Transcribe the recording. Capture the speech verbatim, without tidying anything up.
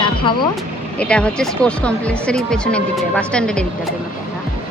দেখাবো। এটা হচ্ছে স্পোর্টস কমপ্লেক্সেরই পেছনের দিকটা, বাস স্ট্যান্ডের দিকটাতে মতো।